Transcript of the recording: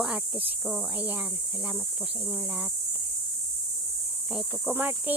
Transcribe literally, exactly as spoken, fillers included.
Artist ko. Ayan, salamat po sa inyong lahat. Kay Coco Martin.